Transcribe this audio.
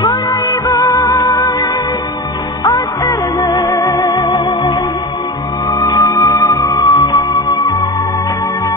Korai volt az örömöm.